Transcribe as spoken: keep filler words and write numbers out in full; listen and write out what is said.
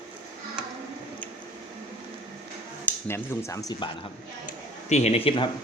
แหนมที่ถุงสามสิบบาทนะครับ ที่เห็นในคลิปนะครับ